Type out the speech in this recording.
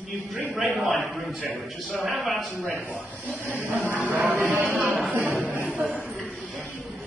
You drink red wine at room temperature, so how about some red wine?